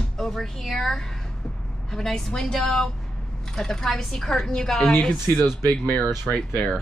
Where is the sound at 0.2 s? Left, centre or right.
Centre.